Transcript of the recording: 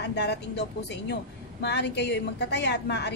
Ang darating daw po sa inyo. Maaaring kayo ay magtataya at maaari